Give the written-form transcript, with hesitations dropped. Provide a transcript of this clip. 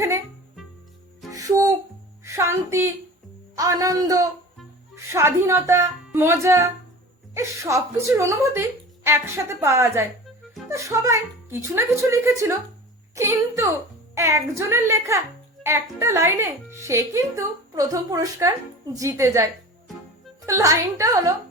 এখানে সুখ, শান্তি, আনন্দ, স্বাধীনতা, মজা, এ সব কিছুর অনুভূতি একসাথে পাওয়া যায়। তা সবাই কিছু না কিছু লিখেছিল, কিন্তু একজনের লেখা একটা লাইনে সে কিন্তু প্রথম পুরস্কার জিতে যায়। লাইনটা হলো।